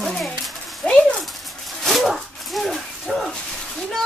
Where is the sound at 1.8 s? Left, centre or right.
Centre.